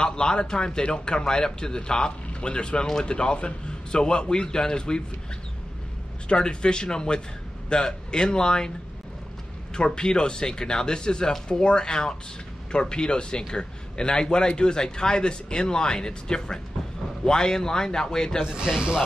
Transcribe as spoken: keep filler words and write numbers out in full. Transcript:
A lot of times they don't come right up to the top when they're swimming with the dolphin. So what we've done is we've started fishing them with the inline torpedo sinker. Now this is a four ounce torpedo sinker. And I what I do is I tie this inline. It's different. Why inline? That way it doesn't tangle up.